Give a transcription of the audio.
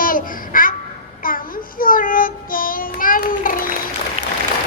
அக்கம் சுருக்கேல். நன்றி.